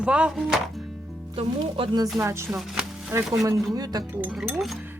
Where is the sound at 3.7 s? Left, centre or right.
Right.